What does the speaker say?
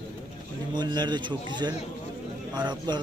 Limonlar da çok güzel. Araplar.